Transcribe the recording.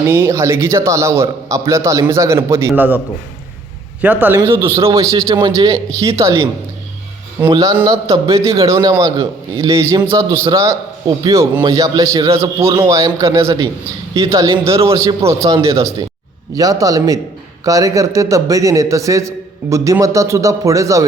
आणि हलगीच्या तालावर आपल्या तालमीचा गणपती आणला जातो. ह्या तालमीचं दुसरं वैशिष्ट्य म्हणजे ही तालीम मुलांना तब्येती घडवण्यामागं लेझिमचा दुसरा उपयोग म्हणजे आपल्या शरीराचं पूर्ण व्यायाम करण्यासाठी ही तालीम दरवर्षी प्रोत्साहन देत असते. या तालमीत कार्यकर्ते तब्येतीने तसेच बुद्धिमत्तासुद्धा पुढे जावे.